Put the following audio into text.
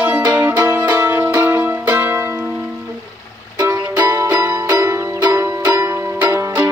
(no speech)